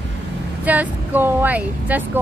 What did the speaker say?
Just go. Just go.